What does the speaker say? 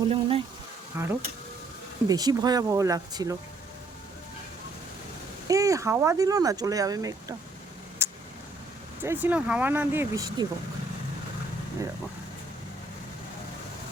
হলে মনে হয় আরও বেশি ভয়াবহ লাগছিল। এই হাওয়া দিল না, চলে যাবে মেঘটা। চাইছিলাম হাওয়া না দিয়ে বৃষ্টি হোক। এরকম।